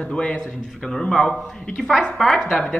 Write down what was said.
adoece, a gente fica normal e que faz parte da vida.